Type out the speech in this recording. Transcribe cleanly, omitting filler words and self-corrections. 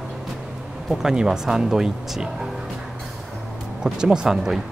他にはサンドイッチ、こっちもサンドイッ。